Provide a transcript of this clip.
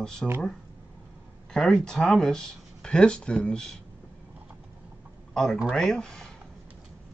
Silver. Khyri Thomas, Pistons. Autograph.